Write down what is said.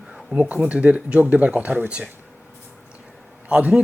ও মুখ্যমন্ত্রীদের যোগ দেবার কথা রয়েছে। আধুনিক।